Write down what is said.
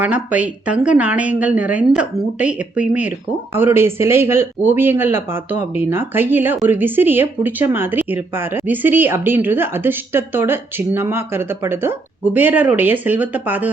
பணப்பை, தங்க நாணயங்கள் நிறைந்த மூட்டை எப்பயுமே இருக்கும். அவருடைய சிலைகள், ஓவியங்கள்ல பார்த்தோம் அப்படின்னா கையில ஒரு விசிறிய புடிச்ச மாதிரி இருப்பாரு. விசிறி அப்படின்றது அதிர்ஷ்டத்தோட சின்னமா கருதப்படுது. குபேரருடைய செல்வத்தை.